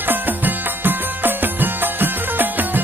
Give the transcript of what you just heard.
(no speech)